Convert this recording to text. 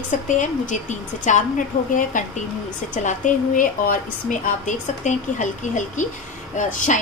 देख सकते हैं मुझे 3 से 4 मिनट हो गए हैं कंटिन्यू इसे चलाते हुए और इसमें आप देख सकते हैं कि हल्की हल्की शाइन।